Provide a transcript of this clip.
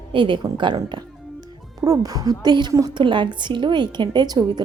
এই দেখুন কারণটা, পুরো ভূতের মতো লাগছিল এইখানটায় ছবি।